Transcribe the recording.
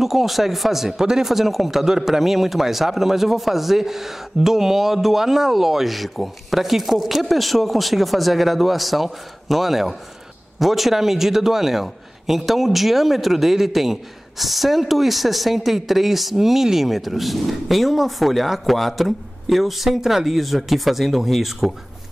Consegue fazer. Poderia fazer no computador, para mim é muito mais rápido, mas eu vou fazer do modo analógico, para que qualquer pessoa consiga fazer a graduação no anel. Vou tirar a medida do anel. Então o diâmetro dele tem 163 milímetros. Em uma folha A4, eu centralizo aqui fazendo um risco.